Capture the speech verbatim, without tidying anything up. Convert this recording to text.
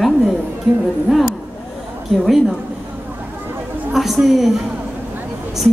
Grande, qué barbaridad, qué bueno. Hace.